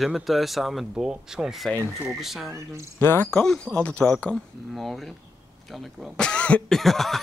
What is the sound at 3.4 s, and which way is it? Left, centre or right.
Speech, centre.